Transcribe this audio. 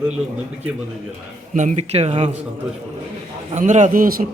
ಒಂದು ನಂಬಿಕೆ ಬಂದಿದೆಯಲ್ಲ, ನಂಬಿಕೆ, ಹಾಂ. ಸಂತೋಷ ಪಡಬೇಕು. ಅಂದ್ರೆ ಅದು ಸ್ವಲ್ಪ.